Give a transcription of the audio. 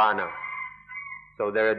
So there are